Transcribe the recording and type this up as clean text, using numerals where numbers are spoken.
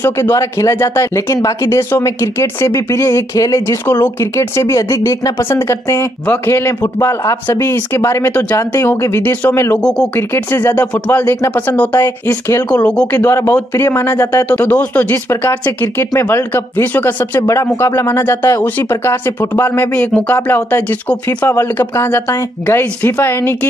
के द्वारा खेला जाता है, लेकिन बाकी देशों में क्रिकेट से भी प्रिय एक खेल है जिसको लोग क्रिकेट से भी अधिक देखना पसंद करते हैं, वह खेल है फुटबॉल। आप सभी इसके बारे में तो जानते ही होंगे, विदेशों में लोगों को क्रिकेट से ज्यादा फुटबॉल देखना पसंद होता है। इस खेल को लोगों के द्वारा बहुत प्रिय माना जाता है। तो दोस्तों, जिस प्रकार से क्रिकेट में वर्ल्ड कप विश्व का सबसे बड़ा मुकाबला माना जाता है, उसी प्रकार से फुटबॉल में भी एक मुकाबला होता है जिसको FIFA world cup कहा जाता है। गाइस, फीफा यानी कि